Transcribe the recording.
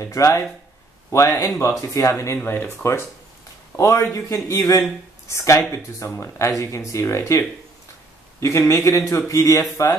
Drive, via inbox if you have an invite, of course, or you can even Skype it to someone, as you can see right here. You can make it into a PDF file.